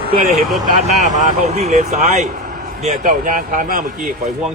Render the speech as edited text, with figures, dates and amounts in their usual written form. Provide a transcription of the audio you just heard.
เพื่อจะเห็นรถด้านหน้ามาเขาวิ่งเลนซ้าย เนี่ยเจ้าย่างผ่านมาเมื่อกี้ข่อยห่วง